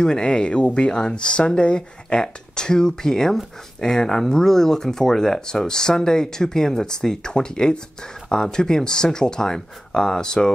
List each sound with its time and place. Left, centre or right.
0.0 s speech: left